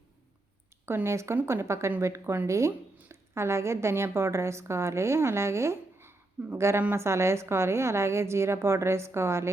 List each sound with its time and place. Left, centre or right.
0.9 s a woman's voice: right